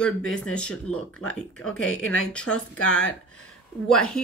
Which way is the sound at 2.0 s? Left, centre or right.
Left.